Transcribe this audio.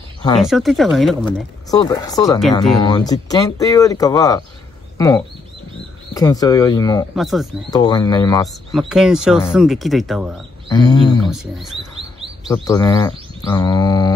はい。検証って言った方がいいのかもね。そうだね。実験っていうよりかは、もう、検証よりのまあそうですね。動画になります。まあ、検証寸劇と言った方がいいのかもしれないですけど。ちょっとね、